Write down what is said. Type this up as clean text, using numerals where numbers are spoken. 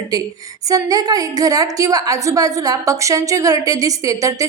संध्याकाळी घरात किंवा आजूबाजूला पक्ष्यांचे घरटे दिसले तर ते.